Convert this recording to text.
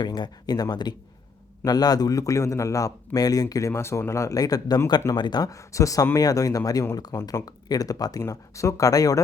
வைங்க. இந்த மாதிரி நல்லா அது உள்ளுக்குள்ளேயே வந்து நல்லா மேலேயும் கீழேயுமா, ஸோ நல்லா லைட்டாக தம் கட்டின மாதிரி தான். ஸோ செம்மையாக அதோ இந்த மாதிரி உங்களுக்கு வந்துடும் எடுத்து பார்த்தீங்கன்னா. ஸோ கடையோட.